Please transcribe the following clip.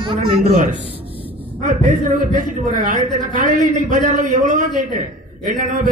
போனா நின்றுவாரு. பேசுறவங்க பேசிட்டு போறாங்க. நான் காலையில இன்னைக்கு பஜார்ல எவ்வளவோ கேட்டேன், என்னென்னமோ.